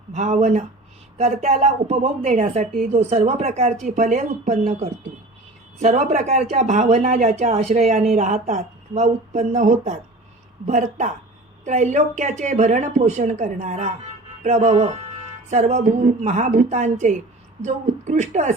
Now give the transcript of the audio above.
भावन, कर्त्याला उपभोग देण्यासाठी जो सर्व प्रकारची फले उत्पन्न करतो. सर्व प्रकारच्या भावना ज्याच्या आश्रयाने राहतात व उत्पन्न होतात. भर्ता, त्रैलोक्याचे भरणपोषण करणारा. प्रभव, सर्व महाभूतांचे जो उत्कृष्ट.